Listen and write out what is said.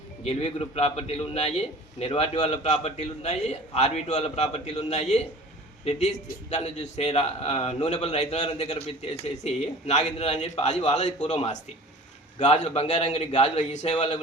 గెలివి group ప్రాపర్టీలు ఉన్నాయి, నిర్వాటి వాళ్ళ ప్రాపర్టీలు ఉన్నాయి, ఆర్విటి వాళ్ళ ప్రాపర్టీలు ఉన్నాయి. రెడ్డి దాన్ని చూస్తే నూనెపల్లి రైతునగరం దగ్గర పెట్టేసేసి నాగేంద్ర అని చెప్పి అది వాళ్ళది పూర్వం ఆస్తి. గాజుల బంగారంగడి గాజుల ఈసాయి వాళ్ళ.